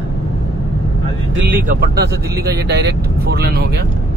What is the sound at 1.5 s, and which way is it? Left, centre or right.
Speech, right.